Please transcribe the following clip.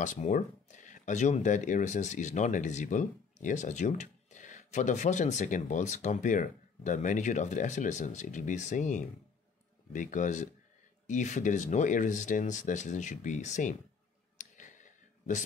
Mass more. Assume that air resistance is not negligible. Yes, assumed. For the first and second balls, compare the magnitude of the accelerations. It will be same, because if there is no air resistance, the acceleration should be same. The